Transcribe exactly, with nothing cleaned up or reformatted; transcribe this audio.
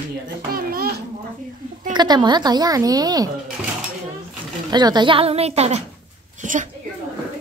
Cái tay mỏi tao ya nè. Bây giờ tao ya luôn này tay vậy. Chứ.